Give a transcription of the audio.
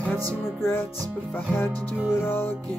Had some regrets, but if I had to do it all again.